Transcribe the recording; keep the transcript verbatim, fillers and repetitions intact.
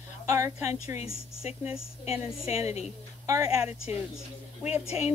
Our country's sickness and insanity, our attitudes. We obtain.